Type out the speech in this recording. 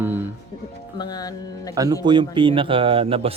Mga Ano po yung pinaka nabas